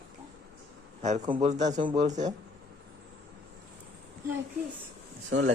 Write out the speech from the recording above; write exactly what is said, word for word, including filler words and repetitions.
હરખું બોલતા શું બોલશે? શું?